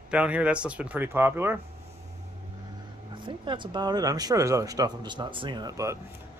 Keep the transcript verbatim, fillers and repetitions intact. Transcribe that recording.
Down here, that stuff's been pretty popular. I think that's about it. I'm sure there's other stuff, I'm just not seeing it, but.